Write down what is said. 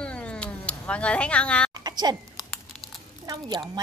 Mọi người thấy ngon không? Action. Nông giòn.